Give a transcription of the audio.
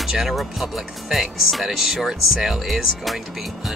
General public thinks that a short sale is going to be